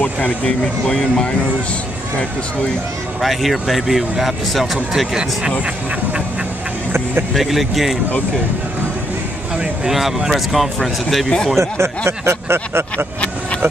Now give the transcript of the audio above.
What kind of game he playing? Minors, Cactus League? Right here, baby. We have to sell some tickets. Okay. Big league game. Okay. We're gonna have a press conference the day before he plays.